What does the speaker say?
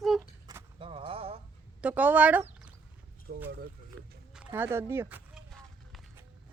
તો કવાડો. હા, તો દિયો.